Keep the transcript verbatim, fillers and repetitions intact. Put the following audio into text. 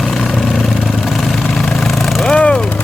Wow!